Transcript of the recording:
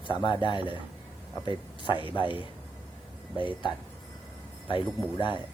สามารถได้เลย เอาไปใส่ใบตัด ใบลูกหมูได้